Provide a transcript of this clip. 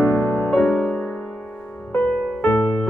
(no speech)